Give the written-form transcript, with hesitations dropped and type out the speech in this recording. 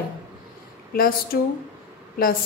Plus 2 plus.